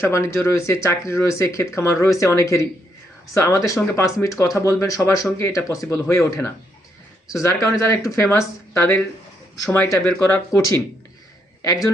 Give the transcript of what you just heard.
বাণিজ্য রয়েছে, চাকরি রয়েছে, ক্ষেত খামার রয়েছে অনেকেরই। সো আমাদের সঙ্গে 5 মিনিট কথা বলবেন সবার সঙ্গে, এটা পসিবল হয়ে ওঠে না। সো যার কারণে যারা একটু ফেমাস তাদের সময়টা বের করা কঠিন। একজন।